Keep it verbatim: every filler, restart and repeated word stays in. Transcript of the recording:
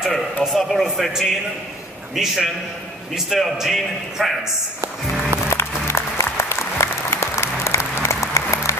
Of Apollo thirteen mission, Mister Gene Kranz.